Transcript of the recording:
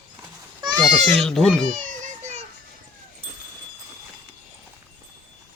ते आता शेळीला धुवून घेऊ.